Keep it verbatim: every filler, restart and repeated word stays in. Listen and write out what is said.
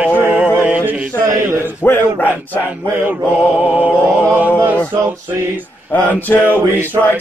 True British sailors, We'll rant and we'll roar on the salt seas until we strike.